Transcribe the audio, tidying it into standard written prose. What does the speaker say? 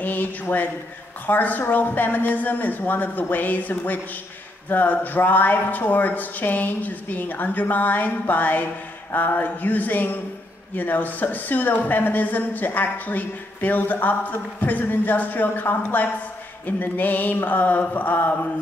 Age when carceral feminism is one of the ways in which the drive towards change is being undermined by using, you know, pseudo-feminism to actually build up the prison industrial complex in the name of